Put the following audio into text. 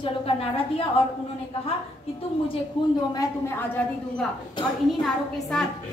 चलो का नारा दिया और उन्होंने कहा कि तुम मुझे खून दो, मैं तुम्हें आज़ादी दूंगा। और इन्हीं नारों के साथ।